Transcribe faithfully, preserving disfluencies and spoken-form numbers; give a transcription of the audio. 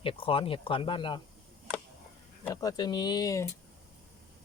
เห็ดขอนเห็ดขอนบ้านเรา แล้วก็จะมี